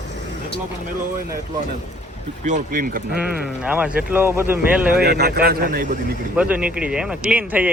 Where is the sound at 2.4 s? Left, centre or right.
Right.